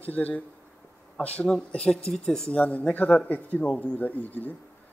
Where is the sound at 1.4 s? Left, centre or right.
Centre.